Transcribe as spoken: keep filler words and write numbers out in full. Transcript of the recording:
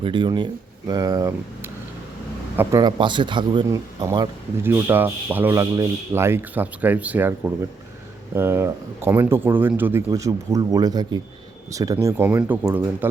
Video নিয়ে। আপনারা পাশে থাকবেন। আমার ভিডিওটা ভালো লাগলে like, subscribe, share করবেন, কমেন্টও করবেন। যদি কিছু ভুল বলে থাকি সেটা নিয়ে কমেন্টও করবেন। তাহলে।